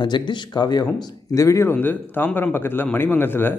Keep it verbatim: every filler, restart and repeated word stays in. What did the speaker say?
Jagadish, Kavya Holmes. இந்த வீடியோவில் வந்து தாம்பரம் பக்கத்தில் மணிமங்கலத்தில்.